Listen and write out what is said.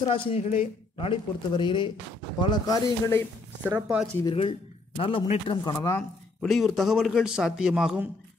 ராசினிகளே, நாளை பொறுத்தவரையிலே பல காரியங்களை சிறப்பாக செய்வீர்கள். நல்ல முன்னேற்றம் காணலாம். வெளியூர் தகவல்கள் சாத்தியமாகும்.